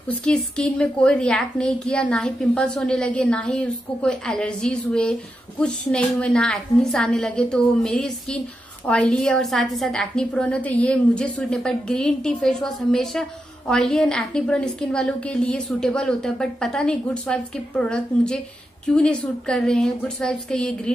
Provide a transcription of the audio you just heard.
उसकी स्किन में कोई रिएक्ट नहीं किया, ना ही पिंपल्स होने लगे, ना ही उसको कोई एलर्जीज हुए, कुछ नहीं हुए, ना एक्नीस आने लगे। तो मेरी स्किन ऑयली है और साथ ही साथ एक्नी प्रोन है, तो ये मुझे सूट नहीं। But green tea face wash हमेशा oily and acne prone skin वालों के लिए सूटेबल होता है। बट पता नहीं गुड्स वाइब्स के प्रोडक्ट मुझे क्यों नहीं सूट कर रहे हैं। गुड्स वाइब्स के ये ग्रीन